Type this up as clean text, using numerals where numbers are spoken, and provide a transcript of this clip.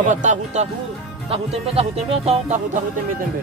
Apa tahu tahu tahu tempe tahu tempe atau tahu tahu tempe tempe?